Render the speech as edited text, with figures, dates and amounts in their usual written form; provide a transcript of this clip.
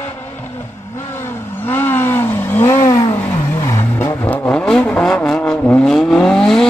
(no speech)